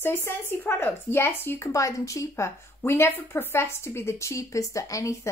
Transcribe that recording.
So Scentsy products, yes, you can buy them cheaper. We never profess to be the cheapest at anything.